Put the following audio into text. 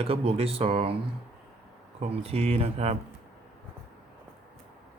ก็บวกด้วย2คงที่นะครับ